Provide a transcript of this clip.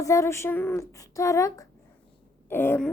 Lazer ışını tutarak.